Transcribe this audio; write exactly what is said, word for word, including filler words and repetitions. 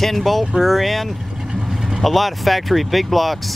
ten bolt rear end. A lot of factory big blocks.